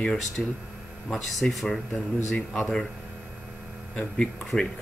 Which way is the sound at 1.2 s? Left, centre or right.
Centre.